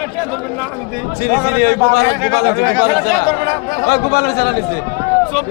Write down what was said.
চিনি চিনি, ওই গোপাল, গোপাল, গোপালের চেরা, ওই গোপালের চেরা নিছে।